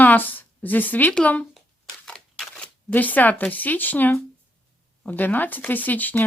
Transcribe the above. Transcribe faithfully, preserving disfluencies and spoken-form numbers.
Нас зі світлом десяте січня, одинадцяте січня.